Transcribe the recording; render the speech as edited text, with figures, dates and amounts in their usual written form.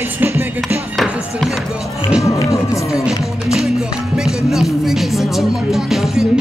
With mega cops, just a nigga with his finger on the trigger. Make enough figures until my pockets get.